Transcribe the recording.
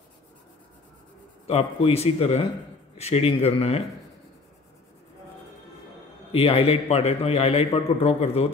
तो आपको इसी तरह शेडिंग करना है। ये हाईलाइट पार्ट है, तो ये हाईलाइट पार्ट को ड्रॉ कर दो।